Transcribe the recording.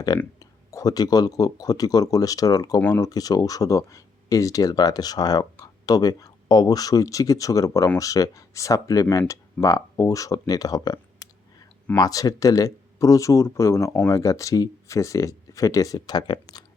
থাকেন। ক্ষতিকর কোলেস্টেরল কমানোর কিছু ঔষধও এইচডিএল বাড়াতে সহায়ক, তবে অবশ্যই চিকিৎসকের পরামর্শে সাপ্লিমেন্ট বা ঔষধ নিতে হবে। মাছের তেলে প্রচুর পরিমাণে omega-3 fatty acid থাকে।